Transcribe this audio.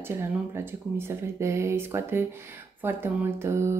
Acelea nu-mi place cum mi se vede, îi scoate foarte mult.